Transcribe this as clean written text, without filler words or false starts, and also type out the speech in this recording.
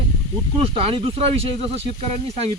उत्कृष्ट. आणि दुसरा विषय, जसं शेतकऱ्यांनी सांगितलं.